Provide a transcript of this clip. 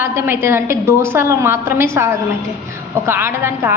సాధ్యమవుతుంది అంటే దోశలో మాత్రమే సాధ్యమవుతుంది. ఒక ఆడదానికి.